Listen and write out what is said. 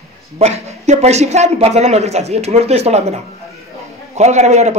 त्यो पैसा सानो बच्चालाई लगेर जान्छ। यो ठुलो त यस्तो लाँदैन। खोल गरेर एउटा।